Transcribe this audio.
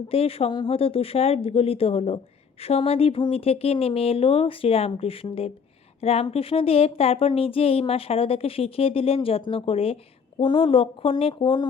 সংহত তুষার বিগলিত হলো। সমাধি ভূমি থেকে নেমে এলো শ্রীরামকৃষ্ণদেব। রামকৃষ্ণদেব তারপর নিজেই মা সারদাকে শিখিয়ে দিলেন যত্ন করে কোন লক্ষণে কোন।